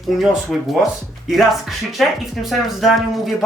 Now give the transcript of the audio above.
Uniosły głos i raz krzyczę i w tym samym zdaniu mówię.